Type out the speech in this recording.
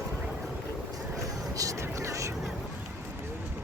İşte budur.